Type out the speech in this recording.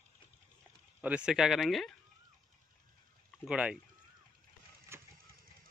और इससे क्या करेंगे, गुड़ाई।